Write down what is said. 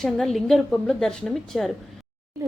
లింగ రూపంలో దర్శనమిచ్చారు.